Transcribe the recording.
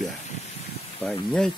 Понять.